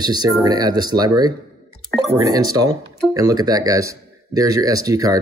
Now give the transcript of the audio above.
Let's just say we're going to add this to library. We're going to install, and look at that, guys. There's your SD card.